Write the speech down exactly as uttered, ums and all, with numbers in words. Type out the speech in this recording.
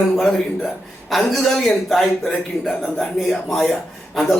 வளர்கின்றார். அங்குதான் என் தாய் பிறக்கின்றார். அந்த அன்னை மாயா அந்த.